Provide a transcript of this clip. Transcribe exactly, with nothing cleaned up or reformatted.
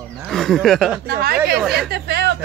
No, es que siente feo.